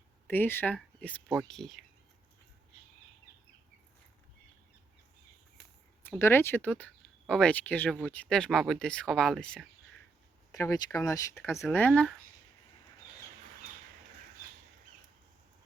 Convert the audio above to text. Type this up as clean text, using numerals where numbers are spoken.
Тиша і спокій. До речі, тут овечки живуть, теж, мабуть, десь сховалися. Травичка в нас ще така зелена.